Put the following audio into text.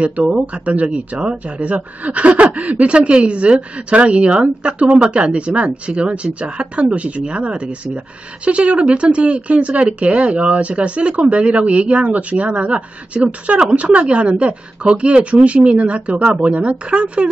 또 갔던 적이 있죠. 자, 그래서 밀턴 케인즈 저랑 인연 딱 두 번밖에 안 되지만 지금은 진짜 핫한 도시 중에 하나가 되겠습니다. 실질적으로 밀턴 케인즈가 이렇게 제가 실리콘밸리라고 얘기하는 것 중에 하나가 지금 투자를 엄청나게 하는데 거기에 중심이 있는 학교가 뭐냐면 크란필드.